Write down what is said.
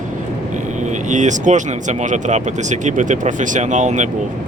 І з кожним це може трапитись, який би ти професіонал не був.